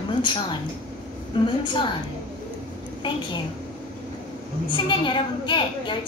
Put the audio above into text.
Moves on. Moves on. Thank you. 승객 여러분께.